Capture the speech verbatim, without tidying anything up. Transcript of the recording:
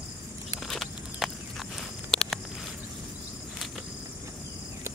(no speech)